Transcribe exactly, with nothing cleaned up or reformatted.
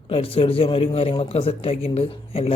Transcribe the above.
Right side ചുമരും കാര്യങ്ങളൊക്കെ സെറ്റാക്കിയിട്ടുണ്ട്. എല്ലാ.